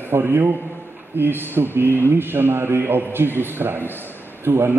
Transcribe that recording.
For you is to be missionary of Jesus Christ to another.